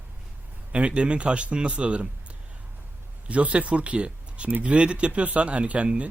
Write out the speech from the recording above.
Emeklerimin karşılığını nasıl alırım? Joseph Furki. Şimdi güzel edit yapıyorsan hani kendini.